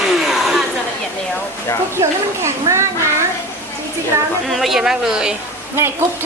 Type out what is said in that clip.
น่าจะละเอียดแล้ว ถั่วเขียวนี่มันแข็งมากนะ จริงๆแล้ว ละเอียดมากเลย ไงกรุ๊ป.